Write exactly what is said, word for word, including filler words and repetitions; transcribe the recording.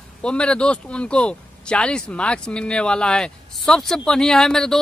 वो मेरे दोस्त उनको चालीस मार्क्स मिलने वाला है। सबसे बढ़िया है मेरे दोस्त।